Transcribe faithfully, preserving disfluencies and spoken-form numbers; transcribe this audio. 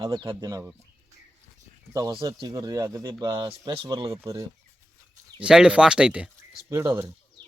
ಅದಕ್ಕೆ ಹತ್ತು ದಿನ ಬೇಕು. ಇಂಥ ಹೊಸ ಚಿಗುರು ರೀ, ಅಗದಿ ಬ ಸ್ಪ್ರೆಶ್ ಬರ್ಲಾಗತ್ತ ರೀ. ಶಳ್ಳಿ ಫಾಸ್ಟ್ ಐತೆ. ಸ್ಪೀಡ್ ಅದ ರೀ.